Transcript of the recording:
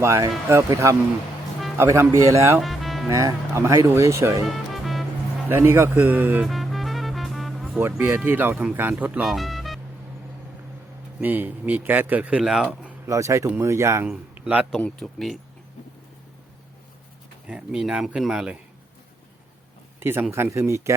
ไวน์เอาไปทำเบียร์แล้วนะเอามาให้ดูเฉยๆและนี่ก็คือ ขวดเบียร์ที่เราทำการทดลอง นี่มีแก๊สเกิดขึ้นแล้ว เราใช้ถุงมือยางรัดตรงจุดนี้ มีน้ำขึ้นมาเลย ที่สำคัญคือมีแก๊ส